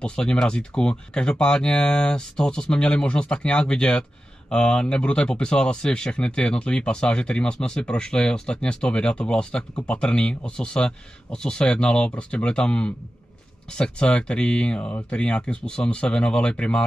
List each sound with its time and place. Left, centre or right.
0.0 s speech: left
14.8 s speech: left
15.0 s speech: left